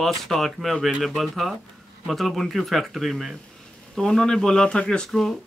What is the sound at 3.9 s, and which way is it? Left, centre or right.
Speech, centre.